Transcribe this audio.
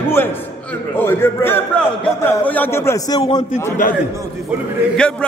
Who else? Oh, Gabriel. Gabriel, Gabriel. Oh yeah, Gabriel, say one thing to Daddy. Gabriel.